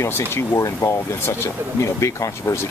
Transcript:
Since you were involved in such a big controversy.